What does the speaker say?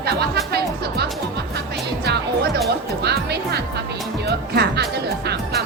แต่ว่าถ้าใครรู้สึกว่ากลัวว่าคาเฟอีนจะ overdose หรือว่าไม่ทานคาเฟอีนเยอะ ค่ะ อาจจะเหลือ 3 กรัม